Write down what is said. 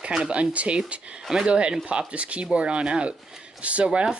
Kind of untaped. I'm gonna go ahead and pop this keyboard on out. So right off